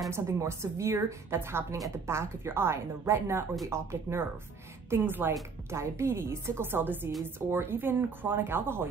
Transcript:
Of something more severe that's happening at the back of your eye, in the retina or the optic nerve. Things like diabetes, sickle cell disease, or even chronic alcohol.